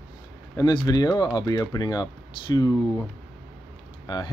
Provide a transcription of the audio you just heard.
In this video, I'll be opening up two